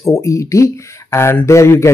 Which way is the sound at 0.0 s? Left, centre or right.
Left.